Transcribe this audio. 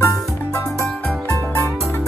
(no speech)